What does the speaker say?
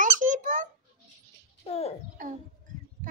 Sheep.